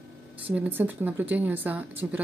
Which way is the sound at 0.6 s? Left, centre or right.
Centre.